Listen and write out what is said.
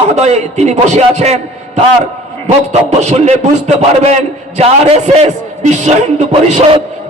মহোদয় তিনি বসে আছেন, তার বক্তব্য শুনলে বুঝতে পারবেন যে আরএসএস, বিশ্ব হিন্দু পরিষদ।